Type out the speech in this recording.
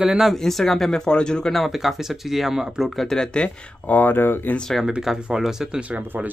कर लेना। इंस्टाग्राम पे हमें फॉलो जरूर करना, वहाँ पे काफ़ी सब चीज़ें हम अपलोड करते रहते हैं और इंस्टाग्राम पे भी काफ़ी फॉलोअर्स है, तो इंस्टाग्राम पे फॉलो।